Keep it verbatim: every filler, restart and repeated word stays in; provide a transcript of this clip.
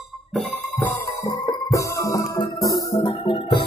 (no speech)